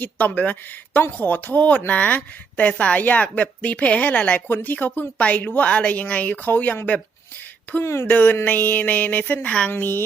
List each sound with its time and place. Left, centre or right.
0.0 s a woman's voice: left
8.0 s a woman's voice: left
9.7 s a woman's voice: left